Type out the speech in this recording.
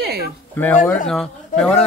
Mejor no. Mejor.